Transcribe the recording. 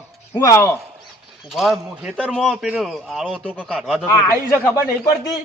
હું આવો? ઉભા, હું ખેતરમાં પેલો આળો હતો કે કાઢવા જતો હતો. આ આવી છે, ખબર નહીં પડતી.